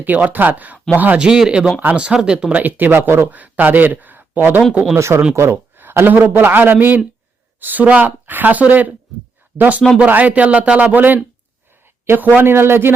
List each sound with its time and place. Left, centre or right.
0.0 s a man's voice: right
1.3 s speech: centre
2.6 s a man's voice: right
3.2 s speech: right
4.9 s a man's voice: right